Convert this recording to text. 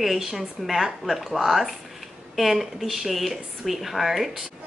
Creations Matte Lip Gloss in the shade Sweetheart.